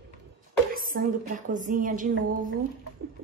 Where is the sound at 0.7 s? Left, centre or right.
Right.